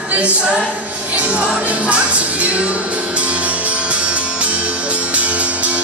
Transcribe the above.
They said important parts of you.